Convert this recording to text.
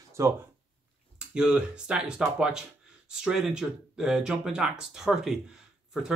So you'll start your stopwatch straight into your jumping jacks, 30 for